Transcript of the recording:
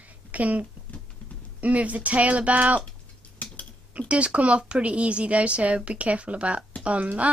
You can move the tail about. It does come off pretty easy though, so be careful about on that.